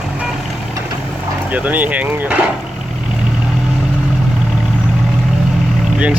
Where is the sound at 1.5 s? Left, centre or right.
Right.